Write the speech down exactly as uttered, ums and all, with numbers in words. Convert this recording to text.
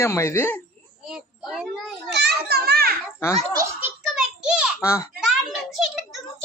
అమ్మా ఇది? ఆ? స్టిక్ పెట్టి ఆ. దాని నుంచి ఇట్లా.